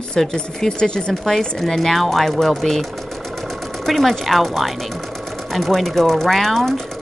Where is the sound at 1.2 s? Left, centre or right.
Centre.